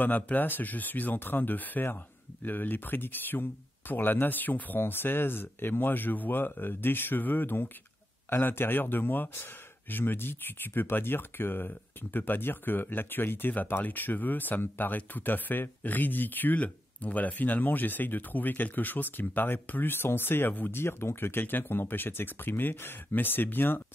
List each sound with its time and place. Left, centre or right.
0.0 s speech: left